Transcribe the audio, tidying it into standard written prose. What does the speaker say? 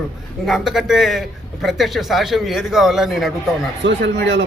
ఇంకా అంతకంటే ప్రత్యక్ష సాక్ష్యం ఏది కావాలని నేను అడుగుతా ఉన్నాను. సోషల్ మీడియాలో.